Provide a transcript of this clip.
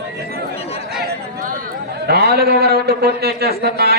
నాలుగవ రౌండ్ పూర్తి చేసుకున్నాయి.